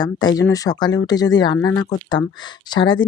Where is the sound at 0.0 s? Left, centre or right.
Centre.